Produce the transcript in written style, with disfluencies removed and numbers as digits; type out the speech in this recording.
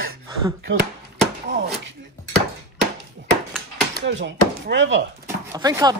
Because, oh, it goes on forever. I think I'd